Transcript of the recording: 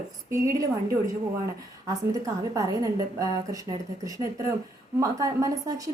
സ്പീഡിൽ വണ്ടി ഓടിച്ചു പോവാണ്. ആ സമയത്ത് കാവ്യ പറയുന്നുണ്ട് കൃഷ്ണ അടുത്ത്, കൃഷ്ണ എത്ര മനസാക്ഷി.